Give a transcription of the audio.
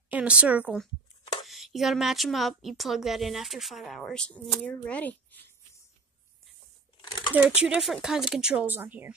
and a circle. You got to match them up. You plug that in after 5 hours, and then you're ready. There are two different kinds of controls on here.